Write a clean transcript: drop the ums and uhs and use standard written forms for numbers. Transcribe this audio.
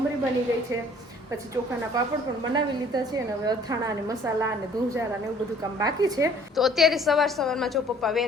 મમરી બની ગઈ છે, પછી ચોખાના પાપડ પણ બનાવી લીધા છે અને હવે અથાણા અને મસાલા અને ધૂંજારા અને એવું બધું કામ બાકી છે. તો અત્યારે સવાર સવારમાં જો પપ્પા.